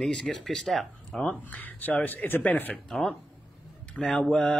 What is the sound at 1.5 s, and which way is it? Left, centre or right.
Speech, left.